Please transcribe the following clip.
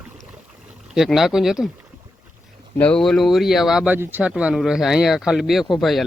એક નાકું જ હતું ને ઓલું ઉરિયા આ બાજુ જ છાંટવાનું રહે. અહીંયા ખાલી બે ખોભાયા.